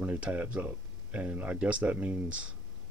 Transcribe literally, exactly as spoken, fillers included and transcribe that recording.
New tabs up, and I guess that means.